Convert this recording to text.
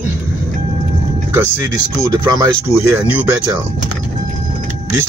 You can see the school, the primary school here, New Bethel. This